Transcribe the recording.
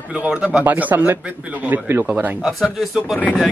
Pillow cover था, बाकी सब में with pillow cover आएंगे। अब सर जो इससे ऊपर रेंज।